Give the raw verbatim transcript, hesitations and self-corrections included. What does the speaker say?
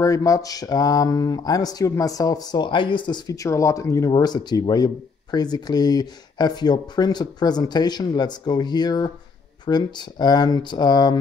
Very much. Um, I'm a student myself, so I use this feature a lot in university, where you basically have your printed presentation. Let's go here, print, and um,